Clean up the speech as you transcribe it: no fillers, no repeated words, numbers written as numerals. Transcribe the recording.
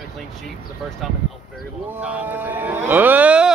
A clean sheet for the first time in a very long time. Oh!